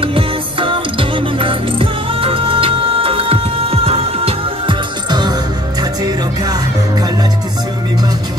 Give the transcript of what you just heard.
다 들어가 갈라질 듯 숨이 막혀.